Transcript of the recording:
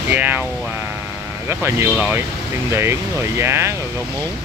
Rau rất là nhiều loại, điên điển rồi giá rồi rau muống.